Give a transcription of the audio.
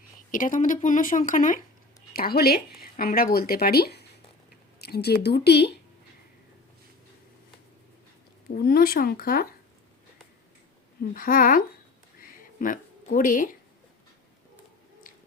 এটা তো আমাদের পূর্ণ সংখ্যা নয়। তাহলে আমরা বলতে পারি যে দুটি পূর্ণ সংখ্যা ভাগ করে।